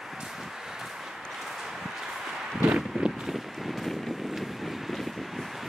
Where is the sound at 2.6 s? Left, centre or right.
Centre.